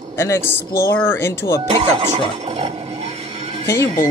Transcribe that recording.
An Explorer into a pickup truck. Can you believe?